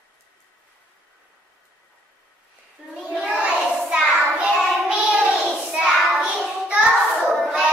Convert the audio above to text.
Milé Stavke, milí Stavky, to sú.